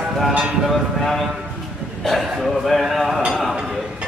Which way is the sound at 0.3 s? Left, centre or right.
Right.